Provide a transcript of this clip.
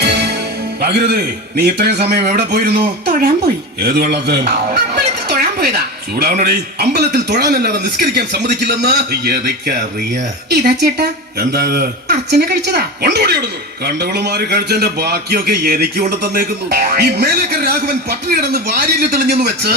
ഭാഗീരഥി, നീ ഇത്രയും സമയം എവിടെ പോയിരുന്നു? തൊഴാൻ പോയി. ഏത് വെള്ളത്തിൽ? അമ്പലത്തിൽ തൊഴാൻ പോയതാ. ചൂടാവണടി. അമ്പലത്തിൽ തൊഴാനല്ലാതെ നിസ്കരിക്കാൻ സമ്മതിക്കില്ലെന്ന് എനിക്കറിയാ. ഇതാ ചേട്ടാ. എന്താ ഇത്? അർച്ചന കഴിച്ചതാ. കൊണ്ടുപോടി അവിടുന്ന്. കണ്ടവളുമാര് കഴിച്ചതിന്റെ ബാക്കിയൊക്കെ എനിക്ക് കൊണ്ട് തന്നേക്കുന്നു. ഈ മേലേക്കർ രാഘവൻ പട്ടിണി കിടന്ന് വാരിയിൽ തെളിഞ്ഞെന്ന് വെച്ച്.